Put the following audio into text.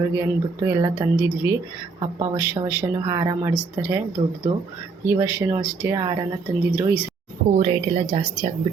ಅವ್ರಿಗೆ ಅಂದ್ಬಿಟ್ಟು ಎಲ್ಲ ತಂದಿದ್ವಿ. ಅಪ್ಪ ವರ್ಷ ವರ್ಷವೂ ಹಾರ ಮಾಡಿಸ್ತಾರೆ ದೊಡ್ಡದು. ಈ ವರ್ಷವೂ ಅಷ್ಟೇ ಹಾರನ ತಂದಿದ್ರು. ಈ ಹೂವು ರೇಟೆಲ್ಲ ಜಾಸ್ತಿ ಆಗಿಬಿಟ್ಟು.